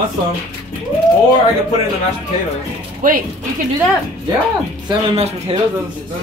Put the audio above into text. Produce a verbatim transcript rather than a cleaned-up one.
Want some? Or I could put it in the mashed potatoes. Wait, you can do that? Yeah, salmon mashed potatoes. That's,